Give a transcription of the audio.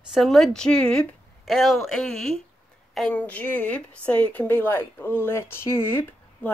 So Le Tube, L-E, and Tube, so it can be like Le Tube,